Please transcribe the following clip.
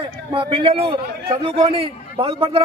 మా పిల్లలు చదువుకొని బాగుపడతారు.